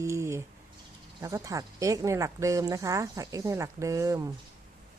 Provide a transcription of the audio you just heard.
แล้วก็ถัก x ในหลักเดิมนะคะ ถัก x ในหลักเดิม